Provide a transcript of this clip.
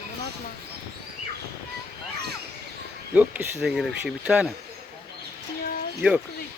Yok ki size göre bir şey bir tane. Yok.